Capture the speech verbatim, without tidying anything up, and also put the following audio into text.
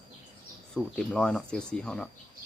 สู้เต็มร้อยเนาะเชลซีเฮาเนาะ